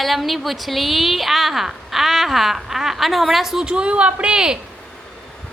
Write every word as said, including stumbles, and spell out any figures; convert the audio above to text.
કલમની પૂંછડી. આહા આહા આ. અને હમણાં શું જોયું આપણે?